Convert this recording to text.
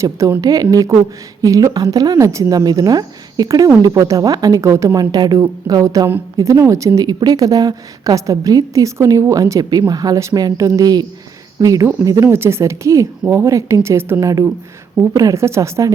చెప్తూ ఉంటే, నీకు ఇల్లు అంతలా నచ్చిందా మిథున, ఇక్కడే ఉండిపోతావా అని గౌతమ్ అంటాడు. గౌతమ్, మిథున వచ్చింది ఇప్పుడే కదా, కాస్త బ్రీత్ తీసుకోనివ్వు అని చెప్పి మహాలక్ష్మి అంటుంది. వీడు మిథున వచ్చేసరికి ఓవర్ యాక్టింగ్ చేస్తున్నాడు, ఊపిరాడక చస్తాడు.